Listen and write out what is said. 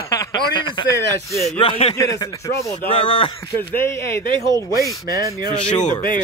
Don't even say that shit. You know, you get us in trouble, dog. Right. Because they hold weight, man. You know what I mean? The Bay.